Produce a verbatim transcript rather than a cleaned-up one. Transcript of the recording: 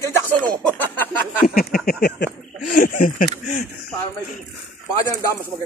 Michael Jackson, oh. Parang may baka dyan ang damas maganda.